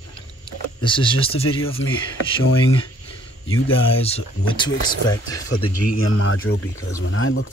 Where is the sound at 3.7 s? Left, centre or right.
Centre.